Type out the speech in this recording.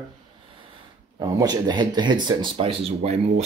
Watch it, the headset and spacers are way more.